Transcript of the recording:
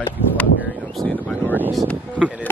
White people out here, you know what I'm saying, the minorities. And